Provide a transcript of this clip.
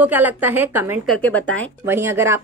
क्या लगता है कमेंट करके बताएं। वहीं अगर आप